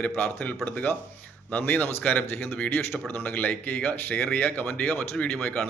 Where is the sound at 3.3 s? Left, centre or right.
Left.